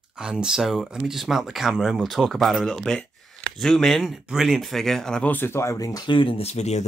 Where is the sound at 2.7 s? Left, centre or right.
Centre.